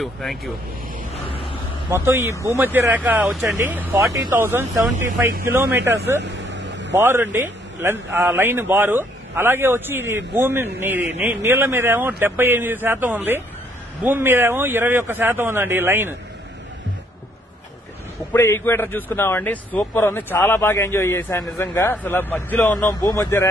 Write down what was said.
Thank you. మొత్తం ఈ భూమధ్య రేఖ వచ్చండి 40,075 కిలోమీటర్స్ బార్ అండి, లైన్ బారు. అలాగే వచ్చి ఇది భూమి నీళ్ల మీద ఏమో 78% ఉంది, భూమి మీద ఏమో 21% ఉందండి లైన్. ఇప్పుడే ఈక్వేటర్ చూసుకున్నామండి, సూపర్ ఉంది, చాలా బాగా ఎంజాయ్ చేశాను నిజంగా. అసలు మధ్యలో ఉన్నాం భూమధ్య.